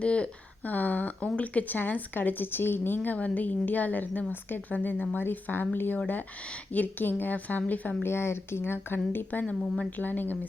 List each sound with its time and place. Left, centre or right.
0.0 s a woman's voice: centre
8.0 s speech: left